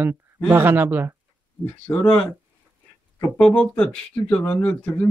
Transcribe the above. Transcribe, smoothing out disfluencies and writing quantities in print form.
Багъана бла. Сора гыппа болду да тюшдю, джыланны ёлтюрдюм.